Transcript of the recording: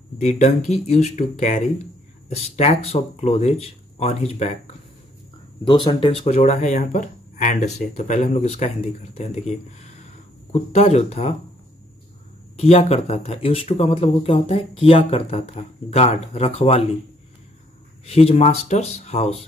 The donkey used to carry stacks of clothes on his back. दो sentence को जोड़ा है यहाँ पर एंड से। तो पहले हम लोग इसका हिंदी करते हैं। देखिए, कुत्ता जो था किया करता था, यूज टू का मतलब वो क्या होता है, किया करता था, गार्ड रखवाली, his masters house.